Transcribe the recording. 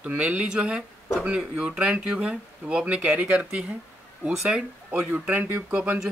तो मेनली जो है जो अपनी यूट्राइन ट्यूब है वो अपनी कैरी करती है ऊसाइट, और यूट्राइन ट्यूब को अपन जो